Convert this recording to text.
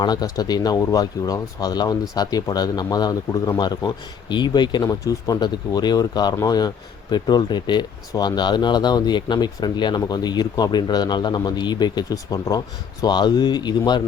மன கஷ்டத்தையும் தான் உருவாக்கி விடும். ஸோ அதெல்லாம் வந்து சாத்தியப்படாது. நம்ம தான் வந்து கொடுக்குற மாதிரி இருக்கும். இ பைக்கை நம்ம சூஸ் பண்ணுறதுக்கு ஒரே ஒரு காரணம் petrol rate. So அதனால தான் வந்து எக்கனாமிக் ஃப்ரெண்ட்லியாக நமக்கு வந்து இருக்கும் அப்படின்றதுனால தான் நம்ம வந்து இ பைக்கை சூஸ் பண்ணுறோம். ஸோ அது இது மாதிரி.